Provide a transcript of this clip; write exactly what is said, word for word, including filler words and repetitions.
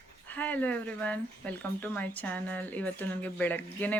Hi, hello everyone, welcome to my channel. ಇವತ್ತು ನನಗೆ ಬೆಳಗ್ಗೆನೇ.